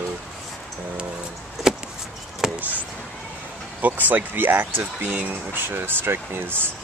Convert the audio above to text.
There's books like The Act of Being, which strike me as